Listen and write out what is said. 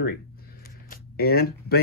And bam.